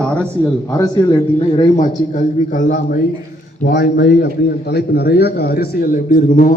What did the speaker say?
அரசியல் எடுத்தீங்கன்னா இறைமாட்சி, கல்வி, கல்லாமை, வாய்மை அப்படின்னு தலைப்பு நிறைய. அரசியல் எப்படி இருக்கணும்,